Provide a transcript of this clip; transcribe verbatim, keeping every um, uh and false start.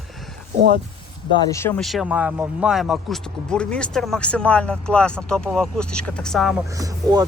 От. Далі, що ми ще маємо? Маємо акустику Бурмістер, максимально класна, топова акустичка так само. От.